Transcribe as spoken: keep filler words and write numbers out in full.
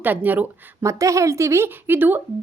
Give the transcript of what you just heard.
ತಜ್ಞರು. ಮತ್ತೆ ಹೇಳ್ತೀವಿ, ಇದು.